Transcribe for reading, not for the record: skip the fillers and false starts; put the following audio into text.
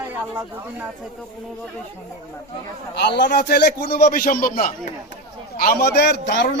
আল্লাহ যদি না চাই তো কোনোভাবেই সম্ভব না, ঠিক আছে? আল্লাহ না চাইলে কোনোভাবেই সম্ভব না। আমাদের ধারণা।